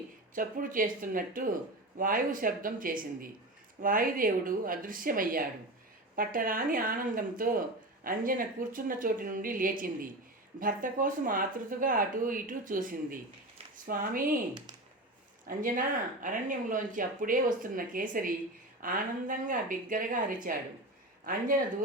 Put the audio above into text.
చప్పుడు చేస్తున్నట్టు వాయువు శబ్దం చేసింది. వాయుదేవుడు అదృశ్యమయ్యాడు. పట్టరాని ఆనందంతో అంజన కూర్చున్న చోటి నుండి లేచింది. భర్త కోసం ఆతృతగా అటూ ఇటూ చూసింది. స్వామీ! అంజనా! అరణ్యంలోంచి అప్పుడే వస్తున్న కేసరి ఆనందంగా బిగ్గరగా అరిచాడు. అంజన.